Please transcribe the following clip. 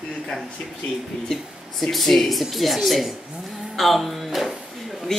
ຄືກັນ 14 ປີ. 14 14. Yes. We